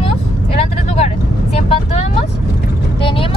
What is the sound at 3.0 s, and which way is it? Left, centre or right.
Vehicle, centre.